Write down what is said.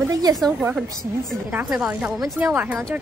我们的夜生活很贫瘠，给大家汇报一下，我们今天晚上呢就是。